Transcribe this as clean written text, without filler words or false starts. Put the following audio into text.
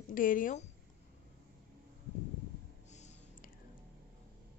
दे रही हूँ।